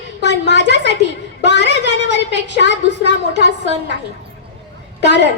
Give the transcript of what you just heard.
पण माझ्यासाठी 12 जानेवारीपेक्षा दुसरा मोठा सण नाही, कारण.